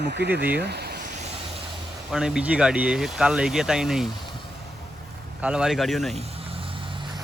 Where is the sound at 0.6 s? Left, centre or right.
Right.